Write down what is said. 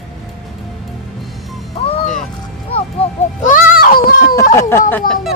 Wow.